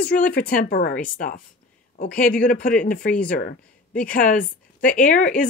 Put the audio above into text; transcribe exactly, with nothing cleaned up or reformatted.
Is really for temporary stuff, okay, if you're gonna put it in the freezer, because the air is